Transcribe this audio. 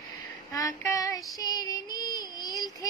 আকাশের নীল।